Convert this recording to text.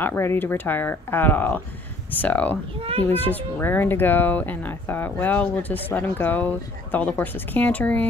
Not ready to retire at all. So he was just raring to go, and I thought, well, we'll just let him go with all the horses cantering.